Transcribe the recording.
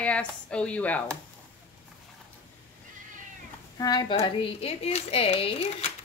Hi, buddy. It is a